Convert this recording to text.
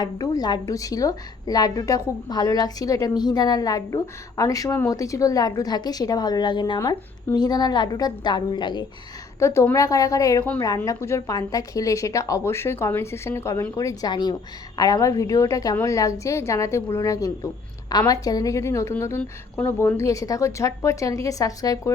লাড্ডু ছিল, লাড্ডুটা খুব ভালো লাগছিল। এটা মিহিদানার লাড্ডু। অনেক সময় মতিচুরের লাড্ডু থাকে, সেটা ভালো লাগে না আমার, মিহিদানার লাড্ডুটা দারুণ লাগে। তো তোমরা কারা কারা এরকম রান্না পুজোর পান্তা খেলে সেটা অবশ্যই কমেন্ট সেকশানে কমেন্ট করে জানিও। আর আমার ভিডিওটা কেমন লাগছে জানাতে ভুলো না কিন্তু। আমার চ্যানেলে যদি নতুন নতুন কোনো বন্ধু এসে থাকো, ঝটপট চ্যানেলটিকে সাবস্ক্রাইব করে।